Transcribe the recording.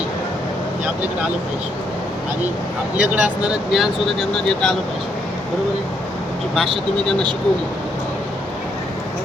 ते आपल्याकडे आलं पाहिजे आणि आपल्याकडे असणारं ज्ञानसुद्धा त्यांना देता आलं पाहिजे. बरोबर आहे? तुमची भाषा तुम्ही त्यांना शिकवली.